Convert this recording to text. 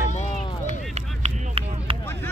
Come on.